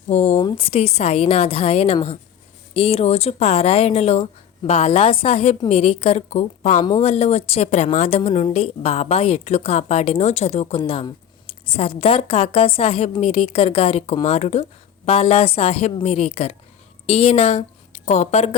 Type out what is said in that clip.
ఓం శ్రీ సాయినాథాయ నమః. ఈరోజు పారాయణలో బాలాసాహెబ్ మిరీకర్కు పాము వల్ల వచ్చే ప్రమాదము నుండి బాబా ఎట్లు కాపాడినో చదువుకుందాము. సర్దార్ కాకాసాహెబ్ మిరీకర్ గారి కుమారుడు బాలాసాహెబ్ మిరీకర్. ఈయన కోపర్గావ్.